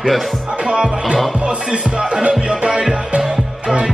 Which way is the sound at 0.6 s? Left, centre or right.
Right.